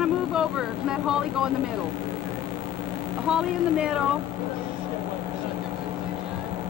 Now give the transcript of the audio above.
Move over. Let Holly go in the middle. Holly in the middle.